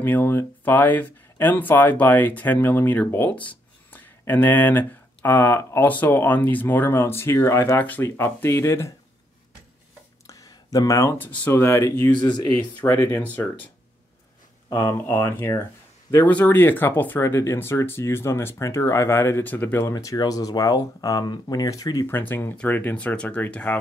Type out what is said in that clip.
M5 by 10 millimeter bolts. And then also on these motor mounts here, I've actually updated the mount so that it uses a threaded insert on here. There was already a couple threaded inserts used on this printer. I've added it to the bill of materials as well. When you're 3D printing, threaded inserts are great to have.